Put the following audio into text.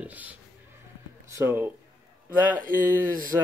So that is